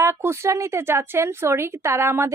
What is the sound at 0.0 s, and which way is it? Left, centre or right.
A woman's voice, right.